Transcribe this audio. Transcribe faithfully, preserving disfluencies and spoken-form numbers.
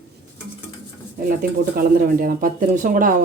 எல்லாத்தையும் போட்டு கலந்துட வேண்டியதான். பத்து நிமிஷம் கூட ஆகாது.